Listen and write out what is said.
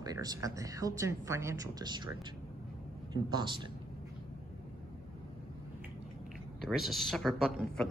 Elevators at the Hilton Financial District in Boston. There is a separate button for